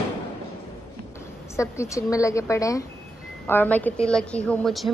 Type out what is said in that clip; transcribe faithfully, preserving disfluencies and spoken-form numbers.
सब किचन में लगे पड़े हैं और मैं कितनी लकी हूँ, मुझे।